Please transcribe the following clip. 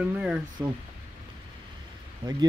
In there, so I get.